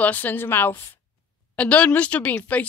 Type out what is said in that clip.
Person's mouth. And then Mr. Bean faces.